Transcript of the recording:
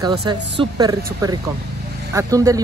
O sea, súper, súper rico. Atún de